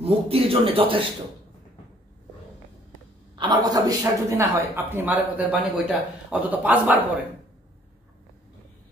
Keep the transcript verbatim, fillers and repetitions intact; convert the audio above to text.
মুক্তির জন্য যথেষ্ট। আমার কথা বিশ্বাস যদি না হয়, আপনি মারেফতের বাণী বইটা অন্তত পাঁচবার পড়েন।